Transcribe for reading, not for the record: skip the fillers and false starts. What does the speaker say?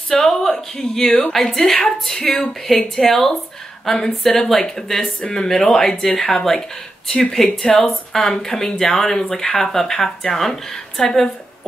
So cute. I did have two pigtails. Instead of like this in the middle, I did have like two pigtails coming down. It was like half up, half down type of.